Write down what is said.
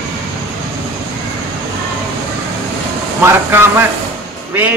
மறக்காம.